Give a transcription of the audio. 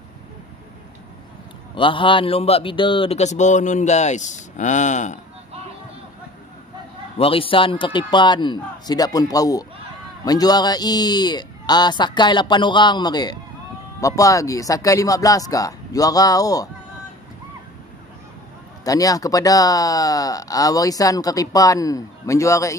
Rahan lomba bida dekat sebuah nun, guys. Warisan Kekipan sidak pun perahu. Menjuarai sakai 8 orang mari. Berapa lagi? Sakai 15 kah? Juara oh. Tahniah kepada Warisan Kekipan menjuarai.